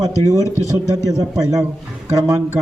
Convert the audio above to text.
पातळीवरती सुद्धा त्याचा पहिला क्रमांक.